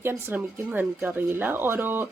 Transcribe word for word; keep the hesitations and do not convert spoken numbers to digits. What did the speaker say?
ശ്രമിക്കുന്നത് എനിക്കറിയില്ല. ഓരോ.